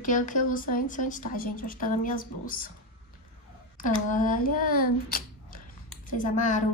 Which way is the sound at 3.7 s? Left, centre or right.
Left.